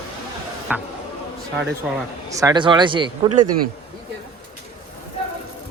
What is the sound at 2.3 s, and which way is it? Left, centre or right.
Speech, centre.